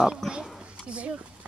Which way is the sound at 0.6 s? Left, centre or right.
Right.